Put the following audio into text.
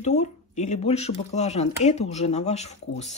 Помидор или больше баклажан. Это уже на ваш вкус.